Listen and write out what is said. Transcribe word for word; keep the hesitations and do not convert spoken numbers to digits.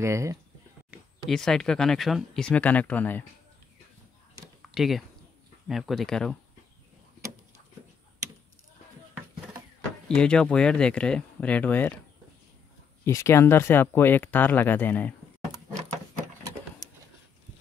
गया है। इस साइड का कनेक्शन इसमें कनेक्ट होना है, ठीक है। मैं आपको दिखा रहा हूँ। ये जो आप वायर देख रहे हैं, रेड वायर, इसके अंदर से आपको एक तार लगा देना है।